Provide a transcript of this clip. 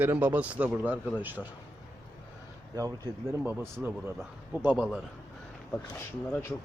Babası da burada arkadaşlar. Yavru kedilerin babası da burada. Bu babaları. Bakın şunlara çok.